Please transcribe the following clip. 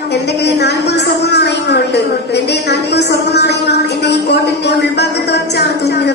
എന്റെ കയ്യിൽ 40 സ്വർണ്ണ നാണയങ്ങളുണ്ട്. എന്റെ ഈ 40 സ്വർണ്ണ നാണയങ്ങളും എന്റെ ഈ കോട്ടിന്റെ ഉൾഭാഗത്ത് വെച്ചാണ് തുന്നി.